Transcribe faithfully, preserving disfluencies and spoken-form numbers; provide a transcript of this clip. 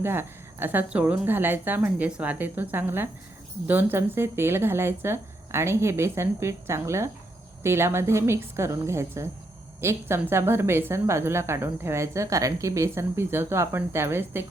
घा असा चोळून घालायचा, म्हणजे स्वाद येतो चांगला. दोन चमचे तेल घालायचं आणि हे बेसन पीठ चांगलं तेलामध्ये मिक्स करून घ्यायचं. एक चमचाभर बेसन बाजूला काढून ठेवायचं, कारण की बेसन भिजवतो आपण त्यावेळेस ते.